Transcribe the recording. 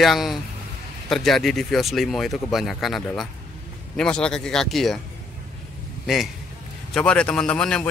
Yang terjadi di Vios Limo itu kebanyakan adalah ini masalah kaki-kaki ya. Nih, coba deh teman-teman yang